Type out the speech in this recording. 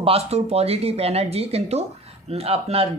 বাস্তুর positive energy কিন্তু আপনার।